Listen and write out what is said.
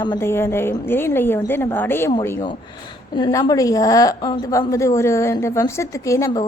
அந்த அந்த இறைநிலையை வந்து நம்ம அடைய முடியும். நம்மளுடைய வந்து ஒரு இந்த வம்சத்துக்கே நம்ம.